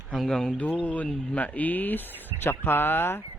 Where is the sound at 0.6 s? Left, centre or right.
Centre.